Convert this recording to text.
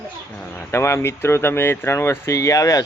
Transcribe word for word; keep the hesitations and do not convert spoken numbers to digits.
હા, તમારા મિત્રો, તમે ત્રણ વર્ષથી અહીંયા આવ્યા.